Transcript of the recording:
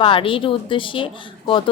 বাড়ির উদ্দেশ্যে। কত।